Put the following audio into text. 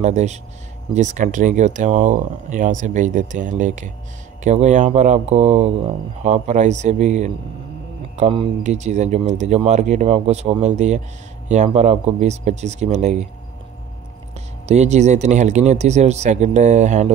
बांग्लादेश जिस कंट्री के होते हैं वो यहाँ से भेज देते हैं लेके, क्योंकि यहाँ पर आपको हाफ प्राइस से भी कम की चीज़ें जो मिलती हैं, जो मार्केट में आपको 100 मिलती है, यहाँ पर आपको 20-25 की मिलेगी। तो ये चीज़ें इतनी हल्की नहीं होती, सिर्फ सेकंड हैंड।